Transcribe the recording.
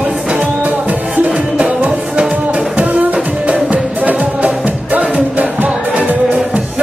Varsa, sırrına varsa, canım.